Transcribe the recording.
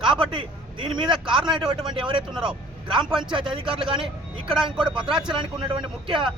కాబట్టి దీని మీద కారణమైనటువంటి ఎవరైతే ఉన్నారో గ్రామ పంచాయతీ అధికారులు కానీ, ఇక్కడ ఇంకోటి భద్రాచలానికి ఉన్నటువంటి ముఖ్య